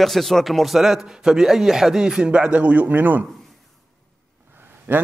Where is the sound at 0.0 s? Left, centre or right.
Centre; by 3.3 s right.